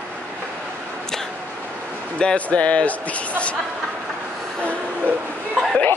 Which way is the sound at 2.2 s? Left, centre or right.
Left.